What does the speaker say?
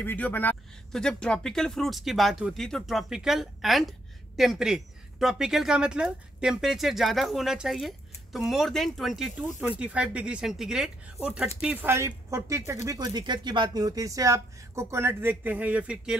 Video बना। तो जब ट्रॉपिकल फ्रूट्स की बात होती है तो tropical and temperate. Tropical का मतलब टेम्परेचर ज़्यादा होना चाहिए, तो more than 22-25 degree centigrade और 35-40 तक भी कोई दिक्कत की बात नहीं होती। इससे आप कोकोनट देखते हैं या फिर केला।